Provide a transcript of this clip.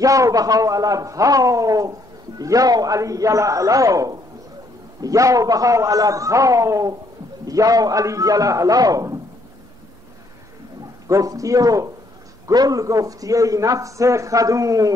یا بهاء الابها یا علی الاعلی، یا بهاء الابها یا علی الاعلی. گفتی و گل گفتی ای نفس خدوم.